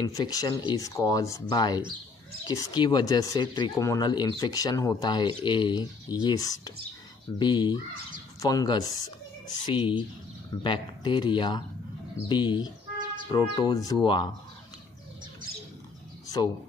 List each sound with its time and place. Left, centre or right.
0.0 s speech: centre